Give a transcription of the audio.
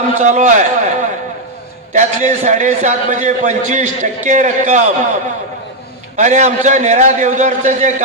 चालू आहे, त्यातले 7.5 म्हणजे 25% रक्कम आणि आमचं नीरा देवधरचं जे.